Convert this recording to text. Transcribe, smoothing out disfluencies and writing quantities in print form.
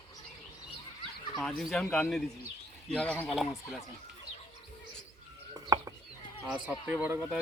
5 ইঞ্চি এখন কান নিয়ে দিচ্ছি, কী হবে এখন বলা মুশকিল আছে। আর সব থেকে বড় কথা।